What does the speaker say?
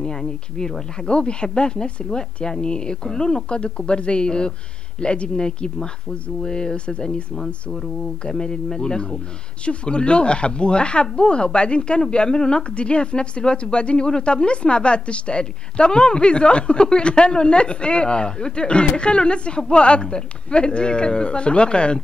يعني كبير ولا حاجة، هو بيحبها في نفس الوقت يعني. كلهم النقاد الكبار زي الأديب نجيب محفوظ واستاذ أنيس منصور وجمال الملاخ، شوف كل دول كلهم احبوها. احبوها، وبعدين كانوا بيعملوا نقد ليها في نفس الوقت، وبعدين يقولوا طب نسمع بقى التشتقري، طب ما هم بيزعقوا ويخلوا الناس إيه، يخلوا الناس يحبوها أكتر. فدي كانت في الواقع.